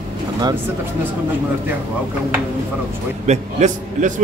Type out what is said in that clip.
النهار. الستة باش الناس كل نجموا نرتاحوا هاكا ونفرغوا شوي. باهي.